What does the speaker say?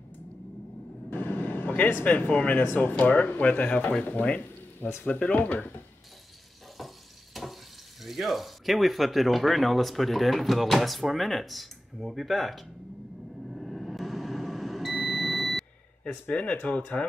Okay, it's been 4 minutes so far. We're at the halfway point. Let's flip it over. Here we go. Okay, we flipped it over. Now let's put it in for the last 4 minutes, and we'll be back. It's been a total time